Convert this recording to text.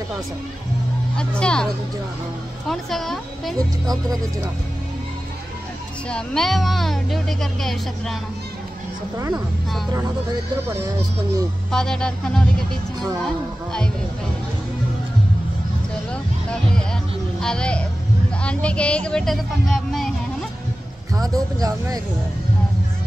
पास है। अच्छा। गुजरा, हाँ। कौन सा गाँव? गुजरा गुजरा। अच्छा, मैं वहाँ ड्यूटी करके आई शतराना। सतराना? हाँ। सतराना तो फिर इधर पड़े है इस पन्नी। पादड़ और खनौरी के बीच में है, हाईवे पे। चलो काफी। अरे आंटी के एक बेटे तो पंजाब में है ना? हाँ, दो पंजाब में, एक है। अच्छा।